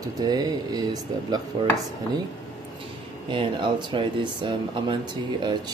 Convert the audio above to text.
Today is the Black Forest honey, and I'll try this Amantii